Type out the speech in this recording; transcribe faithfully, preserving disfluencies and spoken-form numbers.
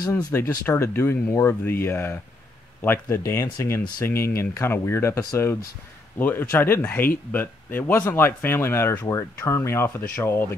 They just started doing more of the, uh, like the dancing and singing and kind of weird episodes, which I didn't hate, but it wasn't like Family Matters where it turned me off of the show altogether.